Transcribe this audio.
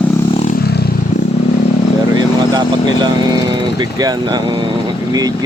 Pero yung mga dapat nilang bigyan ng immediate